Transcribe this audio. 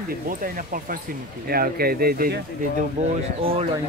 They both are in a perfect synchrony. Yeah, okay. They do both all in.